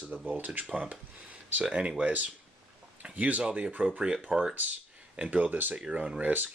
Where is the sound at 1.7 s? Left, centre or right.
Right.